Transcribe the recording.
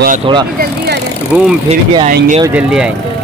थोड़ा घूम फिर के आएंगे और जल्दी आएंगे।